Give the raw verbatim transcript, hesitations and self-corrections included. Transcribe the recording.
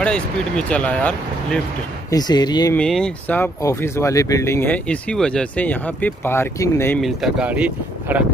बड़ा स्पीड में चला यार लिफ्ट। इस एरिए में सब ऑफिस वाले बिल्डिंग है, इसी वजह से यहाँ पे पार्किंग नहीं मिलता गाड़ी खड़ा।